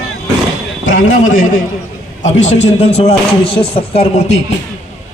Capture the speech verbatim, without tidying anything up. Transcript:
प्रांगणामध्ये अभिषेक चिंतन सोहळा विशेष सत्कार मूर्ती.